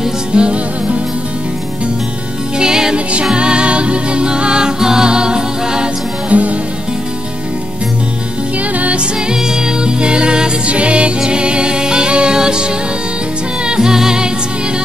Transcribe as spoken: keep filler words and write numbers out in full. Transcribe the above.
Is love? Can the child within my heart rise above? Can I sail? Can I sail? Ocean tides? Can